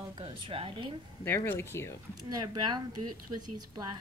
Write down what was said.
Goes riding. They're really cute. And they're brown boots with these black.